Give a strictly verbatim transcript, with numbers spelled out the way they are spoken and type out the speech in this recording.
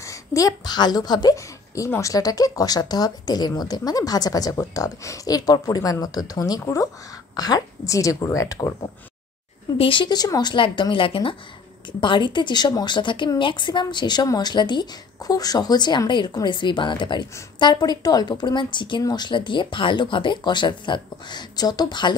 দিয়ে ভালোভাবে এই মশলাটাকে কষাতে হবে তেলের মধ্যে, মানে ভাজা ভাজা করতে হবে। এরপর পরিমাণ মতো ধনে গুঁড়ো আর জিরে গুঁড়ো অ্যাড করব। বেশি কিছু মশলা একদমই লাগে না, বাড়িতে যেসব মশলা থাকে ম্যাক্সিমাম সেসব মশলা দিয়ে খুব সহজে আমরা এরকম রেসিপি বানাতে পারি। তারপর একটু অল্প পরিমাণ চিকেন মশলা দিয়ে ভালোভাবে কষাতে থাকবো। যত ভালো।